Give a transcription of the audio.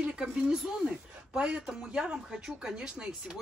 Комбинезоны, поэтому я вам хочу, конечно, их сегодня.